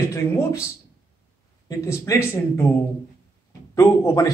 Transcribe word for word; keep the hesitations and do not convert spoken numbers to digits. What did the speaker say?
String moves, it splits into two open.